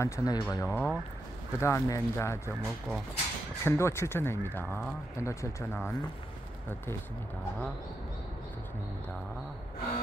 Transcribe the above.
11,000원이고요. 그 다음에 이제 저 뭐고 편도 7,000원입니다. 편도 7,000원 이렇게 있습니다. 7,000원입니다.